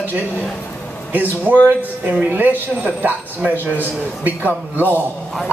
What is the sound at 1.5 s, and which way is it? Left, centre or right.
A woman's voice, right.